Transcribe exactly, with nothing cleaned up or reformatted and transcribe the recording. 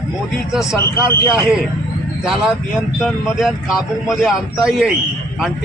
मोदीचं सरकार जे आहे त्याला नियंत्रणमध्ये आणि काबूमध्ये आणता येईल आणि.